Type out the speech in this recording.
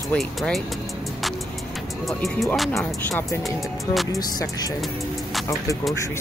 Weight, right? Well, if you are not shopping in the produce section of the grocery